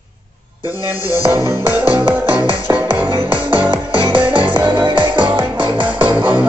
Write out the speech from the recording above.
Thương em dựa dẫm bơ vơ tay em chẳng đi như mơ, khi về nơi xưa nơi đây có anh hay ta cùng.